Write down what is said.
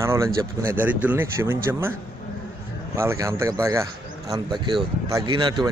మానవులని చెప్పుకునే దరిద్రుల్ని క్షమించమ్మా. వాళ్ళకి అంతకు తగినటువంటి.